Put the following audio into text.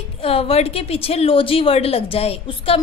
Word के पीछे logy word लग जाए उसका।